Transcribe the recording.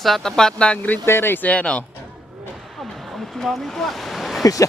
Sa tapat ng Green Terrace, ayan o. Ang tsunami ko ah.